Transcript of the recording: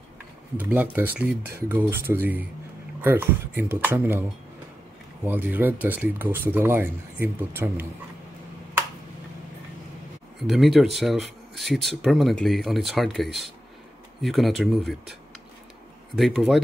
The black test lead goes to the earth input terminal, while the red test lead goes to the line input terminal. The meter itself sits permanently on its hard case. You cannot remove it. They provided